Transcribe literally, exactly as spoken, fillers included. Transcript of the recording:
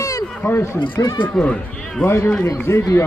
Carson, Christopher, Ryder, and Xavier.